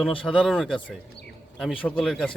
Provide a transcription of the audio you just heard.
জনসাধারণের কাছে আমি সকলের কাছে।